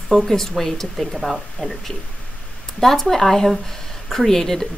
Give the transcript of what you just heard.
Focused way to think about energy. That's why I have created